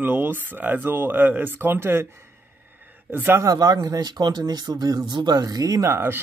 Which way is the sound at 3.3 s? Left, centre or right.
Right.